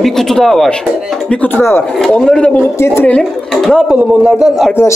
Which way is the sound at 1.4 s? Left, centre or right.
Left.